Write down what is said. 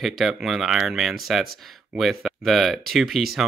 Picked up one of the Iron Man sets with the two-piece helmet.